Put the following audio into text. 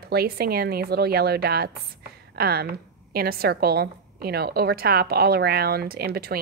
Placing in these little yellow dots in a circle, you know, over top, all around, in between.